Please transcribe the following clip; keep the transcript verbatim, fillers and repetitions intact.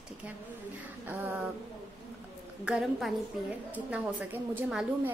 ठीक है। गर्म पानी पिए जितना हो सके। मुझे मालूम है।